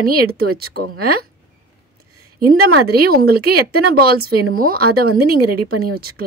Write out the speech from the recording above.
பண்ணி எடுத்து வச்சுக்கோங்க. இந்த மாதிரி உங்களுக்கு எத்தனை பால்ஸ் வேணுமோ அதை வந்து நீங்கள் ரெடி பண்ணி வச்சுக்கலாம்.